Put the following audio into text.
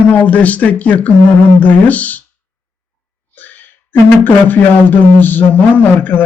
Destek yakınlarındayız. Günlük grafiği aldığımız zaman arkadaşlar.